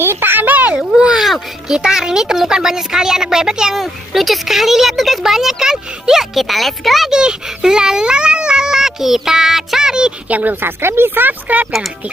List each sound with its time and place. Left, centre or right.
0.0 s a sound: right
0.7 s a child's voice: centre
3.7 s speech: centre
7.1 s speech: centre
10.2 s a woman's voice: right
10.5 s speech: right